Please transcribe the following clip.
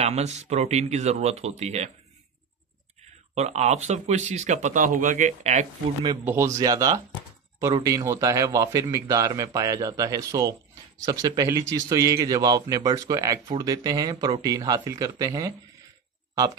Vitamin protein की ज़रूरत होती है। और आप सबको इस चीज़ का पता होगा कि एग फूड में बहुत ज़्यादा प्रोटीन होता है, वाफिर मिकदार में पाया जाता है। सो सबसे पहली चीज़ तो ये कि जब आप अपने बर्ड्स को एग फूड देते हैं, प्रोटीन हासिल करते हैं, आपके।